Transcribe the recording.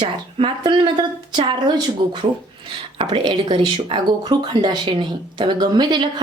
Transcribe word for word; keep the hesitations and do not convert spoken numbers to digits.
ચાર, માત્ર ને માત્ર ચાર જ ગોખરું આપણે એડ કરીશું. આ ગોખરું ખંડાશે નહીં. તમે ગમે તેટલા.